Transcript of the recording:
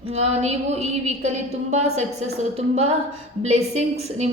ನೀವು ಈ ವೀಕಲ್ಲಿ ತುಂಬ ಸಕ್ಸಸ್, ತುಂಬ ಬ್ಲೆಸ್ಸಿಂಗ್ಸ್. ನಿಮ್ಮ.